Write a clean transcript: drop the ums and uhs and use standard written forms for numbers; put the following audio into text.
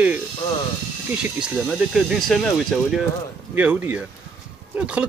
ما كاينش الإسلام، هذاك دين سماوي تا هو اليهودية. دخلت.